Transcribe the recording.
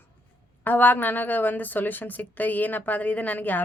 ಅವಾಗ ನನಗೆ ಒಂದು ಸೊಲ್ಯೂಷನ್ ಸಿಕ್ತು. ಏನಪ್ಪ ಅಂದ್ರೆ, ಇದು ನನಗೆ ಯಾರು.